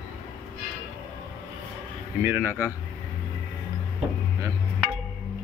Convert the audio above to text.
Y miren acá.